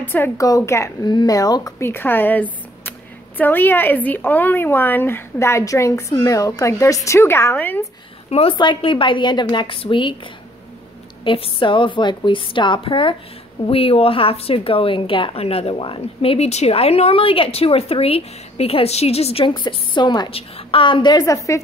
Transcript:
To go get milk because Daleah is the only one that drinks milk. Like, there's 2 gallons. Most likely by the end of next week, if so, if like we stop her, we will have to go and get another one. Maybe 2. I normally get 2 or 3 because she just drinks it so much. There's a